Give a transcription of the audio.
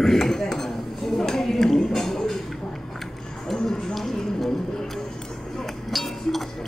지금 할 일이 뭐 있노? 아니, 지금 할 일이 뭐 있노?